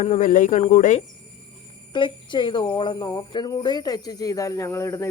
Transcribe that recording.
Bell icon കൂടെ click ചെയ്ത് all എന്ന ഓപ്ഷൻ കൂടെ ടച്ച് ചെയ്താൽ ഞങ്ങളിടുന്ന.